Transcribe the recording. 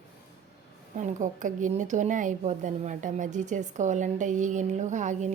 మనకు ఒక్క గిన్నెతోనే అయిపోద్ది అనమాట. మజ్జిగ చేసుకోవాలంటే ఈ గిన్నెలు ఆ గిన్నెలు.